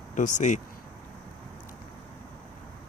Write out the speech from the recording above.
To see.